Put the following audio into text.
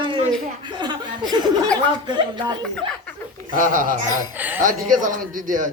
হ্যাঁ, হ্যাঁ, হ্যাঁ, হ্যাঁ, ঠিক আছে, আমি দিদি।